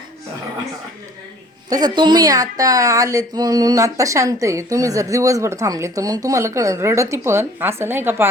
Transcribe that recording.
तसं तुम्ही आता आलेत म्हणून आता शांत आहे. तुम्ही जर दिवसभर थांबले तर मग तुम्हाला कळ रडती पण असं नाही का.